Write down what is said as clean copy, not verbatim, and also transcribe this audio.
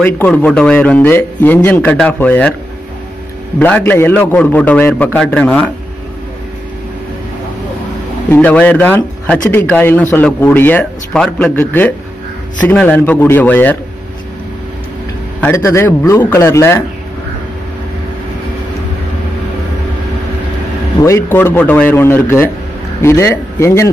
White கோடு போட்ட wire வந்து engine cut off wire. பிளாக்ல எல்லோ கோடு போட்ட ஒயர் இப்போ காட்டுறேன்னா இந்த ஒயர் தான் ஹெச்டி காயில்னு சொல்லக்கூடிய ஸ்பார்க் பிளக்குக்கு சிக்னல் அனுப்பக்கூடிய ஒயர். அடுத்தது ப்ளூ கலரில் ஒயிட் கோடு போட்ட ஒயர் ஒன்று இருக்குது. இது என்ஜின்.